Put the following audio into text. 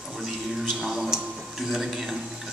over the years, and I want to do that again.